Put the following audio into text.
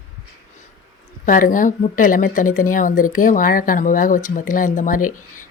பாருங்கள், முட்டை எல்லாமே தனித்தனியாக வந்திருக்கு. வாழைக்காய் நம்ம வேக வச்சோம் பார்த்திங்களா, இந்த மாதிரி.